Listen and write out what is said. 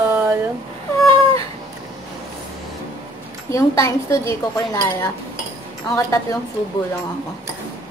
Ah. Yung times 2 di ko kinaya. Ang katatlong subo lang ako.